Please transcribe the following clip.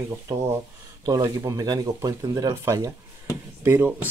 Todos los equipos mecánicos pueden tender a la falla, pero